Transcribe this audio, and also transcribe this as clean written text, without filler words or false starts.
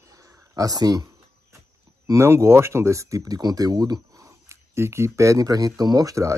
assim, não gostam desse tipo de conteúdo e que pedem pra gente não mostrar.